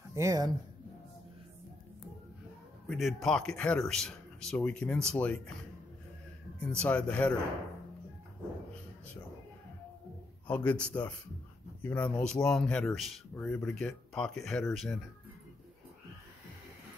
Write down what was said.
And we did pocket headers so we can insulate inside the header. So all good stuff. Even on those long headers, we're able to get pocket headers in.